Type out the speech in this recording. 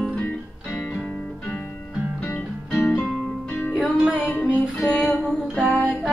You make me feel like.